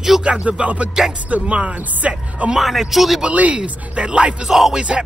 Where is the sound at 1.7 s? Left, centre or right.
Right.